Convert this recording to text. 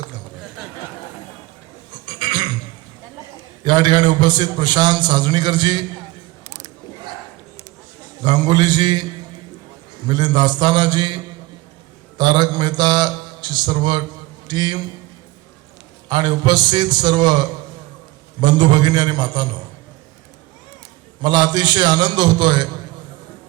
या ठिकाणी उपस्थित प्रशांत साजणीकरजी, गांगुलीजी, मिलिंद आस्थानाजी, तारक मेहताची सर्व टीम आणि उपस्थित सर्व बंधू भगिनी आणि मातांनो, मला अतिशय आनंद होतोय.